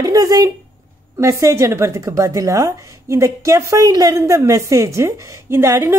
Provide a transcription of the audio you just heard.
adenosine message அனுப்புறதுக்கு பதிலாக இந்த கெஃபைன்ல இருந்த மெசேஜ் இந்த